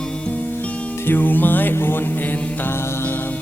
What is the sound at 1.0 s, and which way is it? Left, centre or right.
Music, left.